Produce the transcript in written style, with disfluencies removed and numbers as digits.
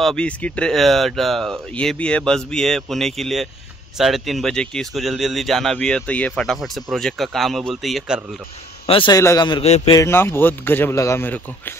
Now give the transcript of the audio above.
अभी इसकी ये भी है, बस भी है पुणे के लिए 3:30 बजे की, इसको जल्दी जल्दी जाना भी है, तो ये फटाफट से प्रोजेक्ट का काम है बोलते ये कर रहा। हाँ, सही लगा मेरे को ये पेड़ ना, बहुत गजब लगा मेरे को।